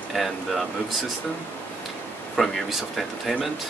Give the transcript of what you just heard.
And move system from Ubisoft Entertainment.